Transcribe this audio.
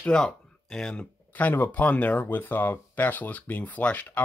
It out. And kind of a pun there with basilisk being fleshed out.